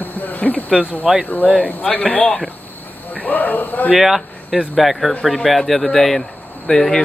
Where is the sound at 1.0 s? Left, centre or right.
Centre.